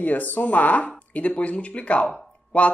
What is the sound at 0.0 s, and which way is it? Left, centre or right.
Speech, left.